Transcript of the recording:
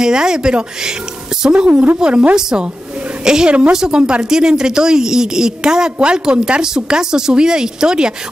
Edades, pero somos un grupo hermoso. Es hermoso compartir entre todos y cada cual contar su caso, su vida de historia.